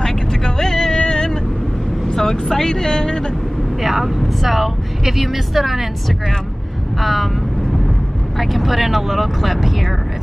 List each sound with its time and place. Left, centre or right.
0.0 s vehicle: centre
2.1 s speech: centre
3.8 s a woman's voice: centre
7.0 s a woman's voice: centre
8.4 s a woman's voice: centre